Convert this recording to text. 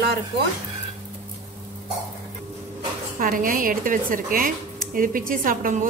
இருக்கும். பாருங்க, எடுத்து வச்சிருக்கேன். இது பிச்சு சாப்பிடும்போது.